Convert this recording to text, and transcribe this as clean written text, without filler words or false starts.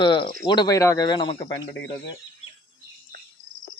ஊடுபயிராகவே நமக்கு பயன்படுகிறது.